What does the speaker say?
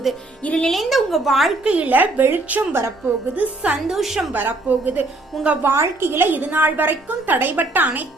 இருளிணைந்த உங்க வாழ்க்கையில வெளிச்சம் வரப்போகுது, சந்தோஷம் வரப்போகுது. உங்க வாழ்க்கையில இது நாள் வரைக்கும் தடைபட்ட அனைத்து